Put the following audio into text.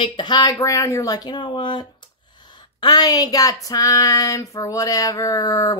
Take the high ground. You're like, you know what? I ain't got time for whatever.